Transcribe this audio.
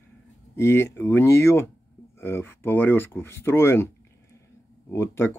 И в нее, в поварешку, встроен вот такой.